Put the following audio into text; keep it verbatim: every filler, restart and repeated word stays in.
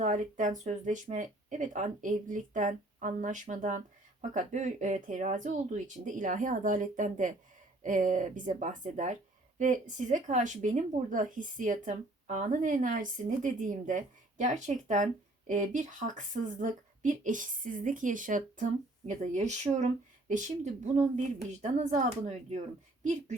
Adaletten, sözleşme, evet evlilikten, anlaşmadan, fakat böyle e, terazi olduğu için de ilahi adaletten de e, bize bahseder. Ve size karşı benim burada hissiyatım, anın enerjisi ne dediğimde gerçekten e, bir haksızlık, bir eşitsizlik yaşattım ya da yaşıyorum ve şimdi bunun bir vicdan azabını ödüyorum. Bir